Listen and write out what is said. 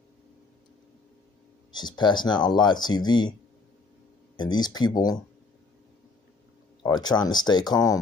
She's passing out on live TV, and these people are trying to stay calm.